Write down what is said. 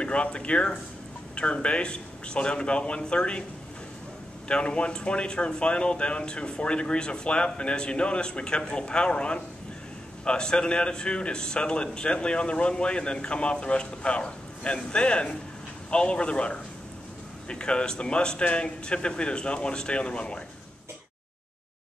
We drop the gear, turn base, slow down to about 130, down to 120, turn final, down to 40 degrees of flap, and as you notice, we kept a little power on. Set an attitude is settle it gently on the runway and then come off the rest of the power. And then all over the rudder, because the Mustang typically does not want to stay on the runway.